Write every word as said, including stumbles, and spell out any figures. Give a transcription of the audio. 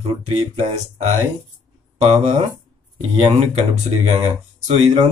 Root three plus i power n கண்டுபிடிச்சு சொல்லியிருக்காங்க. So இதில் வந்து.